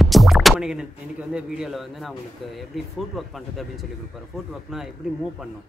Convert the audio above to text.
மணிகண்டன். இன்றைக்கி வந்து வீடியோவில் வந்து நான் உங்களுக்கு எப்படி ஃபுட் ஒர்க் பண்ணுறது அப்படின்னு சொல்லி கொடுப்பேன். ஃபுட் ஒர்க்னால் எப்படி மூவ் பண்ணணும்.